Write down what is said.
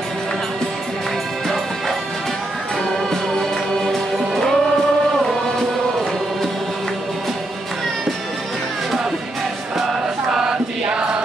La finestra la sbatiamo.